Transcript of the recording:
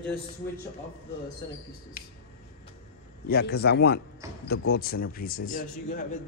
Just switch off the centerpieces. Yeah, because I want the gold centerpieces. Yeah, so you can have it.